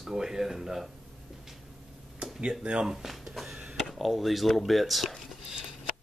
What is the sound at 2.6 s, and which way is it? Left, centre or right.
Speech, centre.